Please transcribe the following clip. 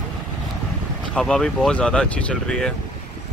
हवा भी बहुत ज़्यादा अच्छी चल रही है।